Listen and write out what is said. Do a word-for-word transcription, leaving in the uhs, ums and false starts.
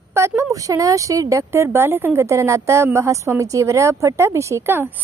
Padma Bhushan Shri doctor Balagangadharanatha ಮಹಾಸ್ವಾಮೀಜಿಯವರ ಪಟ್ಟಾಭಿಷೇಕ.